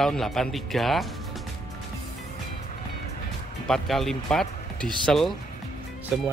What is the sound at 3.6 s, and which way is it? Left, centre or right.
Speech, centre.